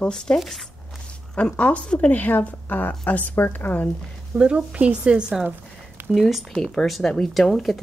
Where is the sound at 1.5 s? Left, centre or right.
Left.